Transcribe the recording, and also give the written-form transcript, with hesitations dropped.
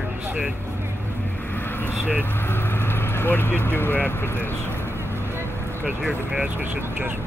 He said, what do you do after this? Because here Damascus is just